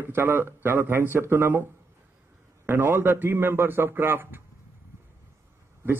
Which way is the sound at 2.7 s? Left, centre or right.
Right.